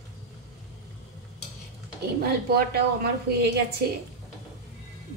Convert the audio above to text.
এই মালপোয়াটাও আমার হয়ে গেছে।